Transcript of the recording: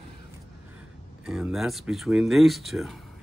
And that's between these two.